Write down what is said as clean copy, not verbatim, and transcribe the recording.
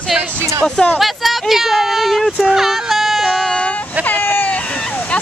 What's up? What's up, y'all? YouTube. Hello. Hey.